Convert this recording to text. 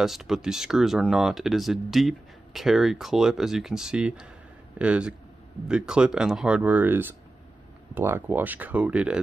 But the screws are not. It is a deep carry clip, as you can see. Is the clip and the hardware is blackwash coated as